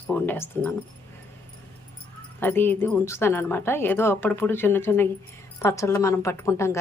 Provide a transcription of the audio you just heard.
Spoon వేస్తున్నాను. అది ఇది ఉంచుతాను అనమాట. ఏదో అప్పుడప్పుడు చిన్న చిన్న పచ్చళ్ళు మనం పట్టుకుంటాం.